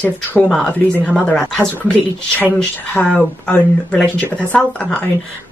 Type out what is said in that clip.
Trauma of losing her mother has completely changed her own relationship with herself and her own